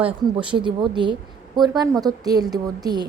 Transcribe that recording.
এখন বসিয়ে দিব, দিয়ে পরিমাণ মতো তেল দিব, দিয়ে।